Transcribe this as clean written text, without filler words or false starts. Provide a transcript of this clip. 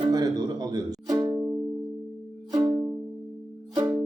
Yukarıya doğru alıyoruz.